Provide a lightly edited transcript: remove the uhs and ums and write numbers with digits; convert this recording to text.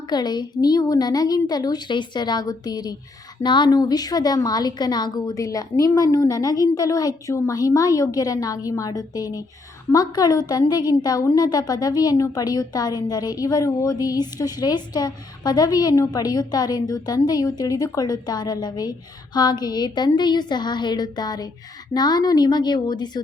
ಮಕ್ಕಳೇ, ನೀವು ನನಗಿಂತಲೂ ಶ್ರೇಷ್ಠರಾಗುತ್ತೀರಿ. ನಾನು ವಿಶ್ವದ ಮಾಲೀಕನಾಗುವುದಿಲ್ಲ. ನಿಮ್ಮನ್ನು ನನಗಿಂತಲೂ ಹೆಚ್ಚು ಮಹಿಮಾಯೋಗ್ಯರನ್ನಾಗಿ ಮಾಡುತ್ತೇನೆ. ಮಕ್ಕಳು ತಂದೆಗಿಂತ ಉನ್ನತ ಪದವಿಯನ್ನು ಪಡೆಯುತ್ತಾರೆಂದರೆ ಇವರು ಓದಿ ಇಷ್ಟು ಶ್ರೇಷ್ಠ ಪದವಿಯನ್ನು ಪಡೆಯುತ್ತಾರೆಂದು ತಂದೆಯು ತಿಳಿದುಕೊಳ್ಳುತ್ತಾರಲ್ಲವೇ? ಹಾಗೆಯೇ ತಂದೆಯೂ ಸಹ ಹೇಳುತ್ತಾರೆ, ನಾನು ನಿಮಗೆ ಓದಿಸುತ್ತೇನೆ.